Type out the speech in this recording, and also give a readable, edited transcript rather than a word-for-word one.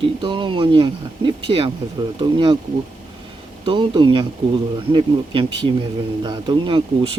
ဒီသုံးလုံးမညကနှစ်ဖြစ်ရမယ်ဆိုတော့39 339ဆိုတော့နှစ်မှုပြန်ဖြည့်မယ်ဆိုရင်ဒါ3998။